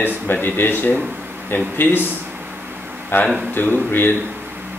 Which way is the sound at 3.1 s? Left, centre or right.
Left.